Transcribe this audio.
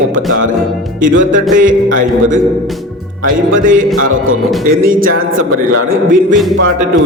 36, 28 50, 50 61 എന്നീ chance നമ്പറുകളാണ് win win part 2.